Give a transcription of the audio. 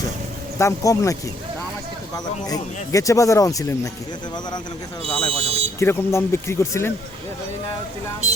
দাম কম নাকি? গেছে বাজারে আনছিলেন নাকি? কিরকম দাম বিক্রি করছিলেন?